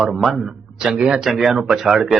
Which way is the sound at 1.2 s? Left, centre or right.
Centre.